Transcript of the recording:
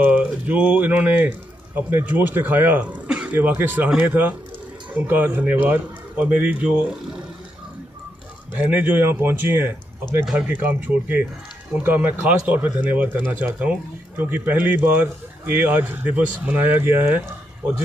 जो इन्होंने अपने जोश दिखाया, ये वाकई सराहनीय था, उनका धन्यवाद। और मेरी जो बहनें जो यहाँ पहुँची हैं अपने घर के काम छोड़ के, उनका मैं ख़ास तौर पे धन्यवाद करना चाहता हूँ, क्योंकि पहली बार ये आज दिवस मनाया गया है। और जिस